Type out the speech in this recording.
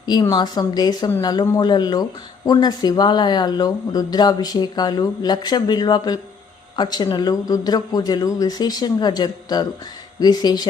ఈ మాసం దేశం నలుమూలల్లో ఉన్న శివాలయాల్లో రుద్రాభిషేకాలు, లక్ష బిల్వ అర్చనలు, రుద్ర పూజలు విశేషంగా జరుపుతారు. విశేష.